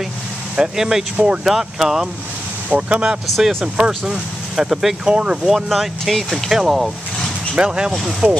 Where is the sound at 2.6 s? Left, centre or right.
Right; by 5.0 s centre.